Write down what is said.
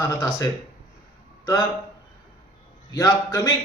आणत असेल तर या कमी.